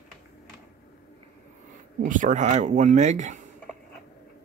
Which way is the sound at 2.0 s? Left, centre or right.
Right.